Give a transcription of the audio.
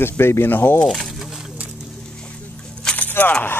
This baby in the hole. Ah.